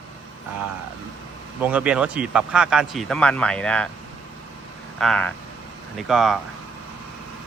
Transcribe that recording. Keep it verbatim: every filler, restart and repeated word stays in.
อ่า ลงทะเบียนหัวฉีดปรับค่าการฉีดน้ำมันใหม่นะฮะ อ่า อันนี้ก็